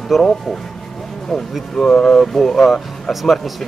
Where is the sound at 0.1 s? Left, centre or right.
Centre.